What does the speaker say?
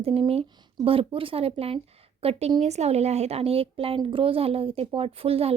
मी भरपूर सारे प्लांट कटिंगनेच लावलेले आहेत आणि एक प्लांट ग्रो झालं, ते पॉट फुल झालं.